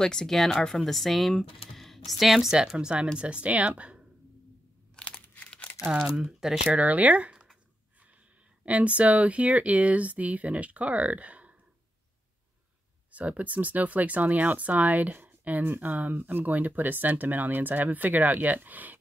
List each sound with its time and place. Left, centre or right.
0.0 s speech: centre; by 4.0 s right
4.9 s crumpling: centre
5.9 s speech: centre
6.8 s speech: right
8.6 s speech: right
13.1 s speech: right